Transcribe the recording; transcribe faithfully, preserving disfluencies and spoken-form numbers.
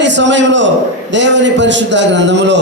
ఈ సమయంలో దేవుని పరిశుద్ధ గ్రంథములో.